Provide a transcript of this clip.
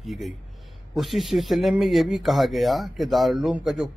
की गई। उसी सिलसिले में ये भी कहा गया कि दारुल उलूम का जो